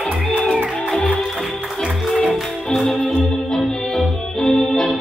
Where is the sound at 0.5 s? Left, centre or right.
Centre.